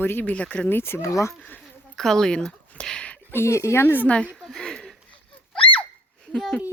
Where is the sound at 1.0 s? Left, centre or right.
Left.